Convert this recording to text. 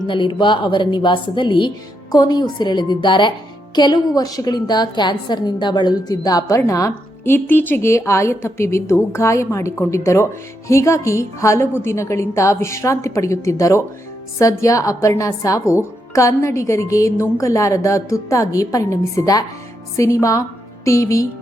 ನಲ್ಲಿರುವ ಅವರ ನಿವಾಸದಲ್ಲಿ ಕೊನೆಯುಸಿರೆಳೆದಿದ್ದಾರೆ. ಕೆಲವು ವರ್ಷಗಳಿಂದ ಕ್ಯಾನ್ಸರ್ನಿಂದ ಬಳಲುತ್ತಿದ್ದ ಅಪರ್ಣಾ ಇತ್ತೀಚೆಗೆ ಆಯತಪ್ಪಿ ಬಿದ್ದು ಗಾಯ ಮಾಡಿಕೊಂಡಿದ್ದರು. ಹೀಗಾಗಿ ಹಲವು ದಿನಗಳಿಂದ ವಿಶ್ರಾಂತಿ ಪಡೆಯುತ್ತಿದ್ದರು. ಸದ್ಯ ಅಪರ್ಣಾ ಸಾವು ಕನ್ನಡಿಗರಿಗೆ ನುಂಗಲಾರದ ತುತ್ತಾಗಿ ಪರಿಣಮಿಸಿದೆ. Cinema, TV.